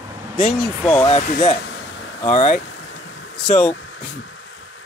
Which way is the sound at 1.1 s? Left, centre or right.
Left.